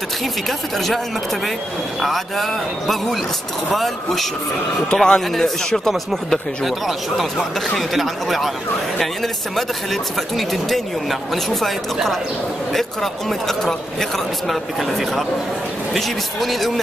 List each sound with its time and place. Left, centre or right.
0.2 s speech: centre
4.9 s speech: centre
6.6 s speech: centre